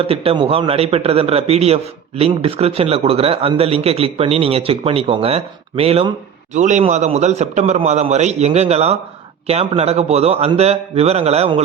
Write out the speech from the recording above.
திட்ட முகாம் நடைபெற்றதுன்ற PDF link டிஸ்கிரிப்ஷனில் கொடுக்குறேன். அந்த லிங்கை கிளிக் பண்ணி நீங்கள் செக் பண்ணிக்கோங்க. மேலும் ஜூலை மாதம் முதல் செப்டம்பர் மாதம் வரை எங்கெங்கெல்லாம் கேம்ப் நடக்க போதோ அந்த விவரங்களை உங்களுக்கு.